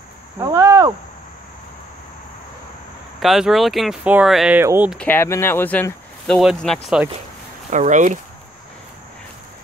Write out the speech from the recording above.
Hello? Guys, we're looking for a old cabin that was in the woods next to, like, a road.